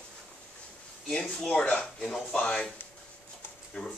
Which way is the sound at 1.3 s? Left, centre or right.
Centre.